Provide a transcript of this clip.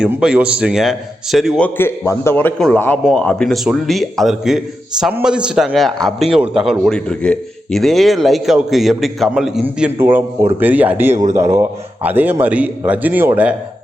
ரொம்ப யோசிச்சுங்க. சரி ஓகே, வந்த வரைக்கும் லாபம் அப்படின்னு சொல்லி அதற்கு சம்மதிச்சிட்டாங்க அப்படிங்கிற ஒரு தகவல் ஓடிட்டுருக்கு. இதே லைக்காவுக்கு எப்படி கமல் இந்தியன் டூலம் ஒரு பெரிய அடியை கொடுத்தாரோ அதே மாதிரி ரஜினியோட